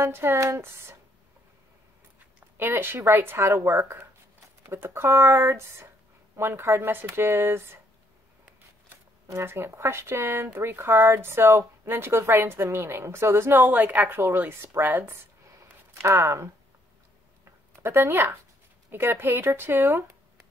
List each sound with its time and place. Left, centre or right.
0.0 s speech: right
2.5 s speech: right
9.4 s a woman's voice: right
15.9 s speech: right
17.5 s a sound: right
18.9 s a woman's voice: right